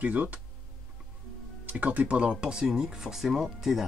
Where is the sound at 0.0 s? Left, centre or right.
Right.